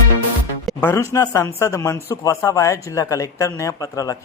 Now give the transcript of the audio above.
ભરૂચના સાંસદ મનસુખ વસાવાએ જિલ્લા કલેક્ટરને પત્ર લખી.